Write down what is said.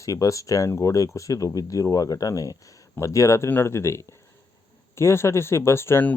Bus stand ಗೋಡೆ ಕುಸಿದು ಬಿದ್ದಿರುವ ಘಟನೆ ಮಧ್ಯರಾತ್ರಿ ನಡೆದಿದೆ. KSRTC bus stand.